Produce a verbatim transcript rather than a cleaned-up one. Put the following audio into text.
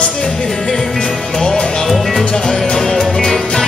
Things. Lord, I wanna be tied, I wanna be tied.